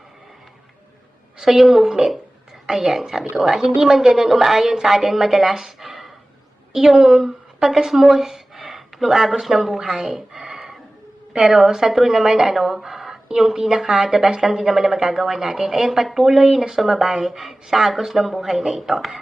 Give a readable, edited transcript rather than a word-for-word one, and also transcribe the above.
So, yung movement, ayan, sabi ko nga, hindi man ganun umaayon sa atin madalas yung pagka-smooth ng agos ng buhay. Pero sa true naman, ano, yung pinaka the best lang din naman na magagawa natin, ayan, patuloy na sumabay sa agos ng buhay na ito.